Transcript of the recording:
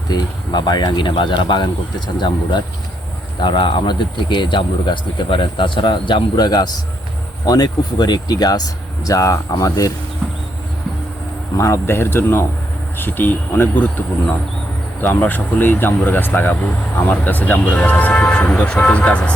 বা বাড়ির আঙ্গিনা বা যারা বাগান করতে চান জাম্বুরার, তারা আমাদের থেকে জাম্বুরা গাছ নিতে পারেন। তাছাড়া জাম্বুরা গাছ অনেক উপকারী একটি গাছ, যা আমাদের মানব দেহের জন্য সেটি অনেক গুরুত্বপূর্ণ। তো আমরা সকলেই জাম্বুরা গাছ লাগাবো। আমার কাছে জাম্বুরা গাছ আছে, খুব সুন্দর সতেজ গাছ আছে।